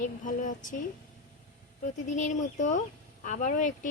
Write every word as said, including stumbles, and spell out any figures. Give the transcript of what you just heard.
ভালো আছি। প্রতিদিনের মতো আবারও একটি।